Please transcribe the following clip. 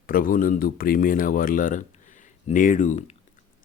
ప్రభునందు ప్రియమైన వార్లారా, నేడు